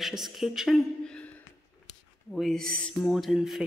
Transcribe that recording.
Kitchen with modern.